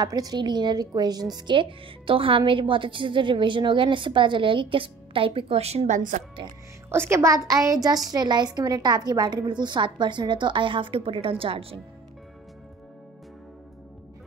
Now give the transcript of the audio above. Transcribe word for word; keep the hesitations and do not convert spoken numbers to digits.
Chapter three linear equations के। तो हाँ, मेरी बहुत अच्छे से रिवीजन हो गया, इससे पता चलेगा कि किस टाइप के क्वेश्चन बन सकते हैं। उसके बाद I just realise कि मेरे टैब की बैटरी बिल्कुल सात परसेंट है, तो I have to put it on charging.